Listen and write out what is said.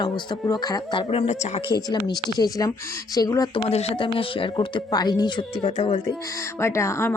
অবস্থা পুরো খারাপ। তারপরে আমরা চা খেয়েছিলাম, মিষ্টি খেয়েছিলাম, সেগুলো আর তোমাদের সাথে আমি আর শেয়ার করতে পারিনি সত্যি কথা বলতে। বাট আমার।